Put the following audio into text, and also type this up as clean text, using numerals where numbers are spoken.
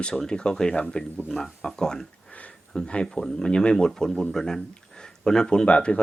ศลที่เขาเคยทำเป็นบุญมาก่อน มันให้ผลมันยังไม่หมดผลบุญตัวนั้น เพราะนั้นผลบาปที่เขา